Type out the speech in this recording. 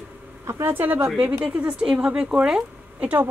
আপনারা চাইলে বেবিদেরকে জাস্ট এইভাবে করে এটাও।